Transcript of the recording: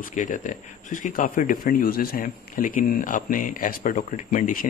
किया जाता है। तो इसके काफ़ी डिफरेंट यूजेस हैं, लेकिन आपने as per doctor recommendation.